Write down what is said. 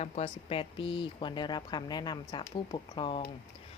ต่ำกว่า 18 ปี ควรได้รับคำแนะนำจากผู้ปกครอง